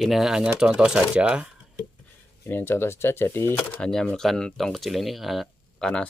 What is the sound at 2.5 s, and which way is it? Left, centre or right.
Speech, left.